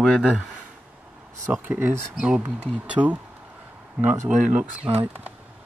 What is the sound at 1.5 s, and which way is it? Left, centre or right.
Speech, right.